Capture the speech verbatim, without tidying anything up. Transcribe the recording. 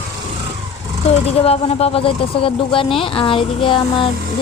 তো এদিকে বাবানে বাবা যাইতেছে দোকানে, আর এদিকে আমার।